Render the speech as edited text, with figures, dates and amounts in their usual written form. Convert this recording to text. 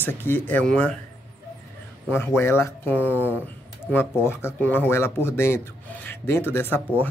Isso aqui é uma arruela com uma porca com uma arruela por dentro. Dentro dessa porca.